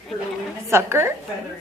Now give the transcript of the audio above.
Sucker?